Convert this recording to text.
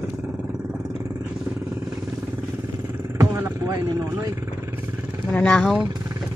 Itong hanap buhay ni Nonoy. Mananahong.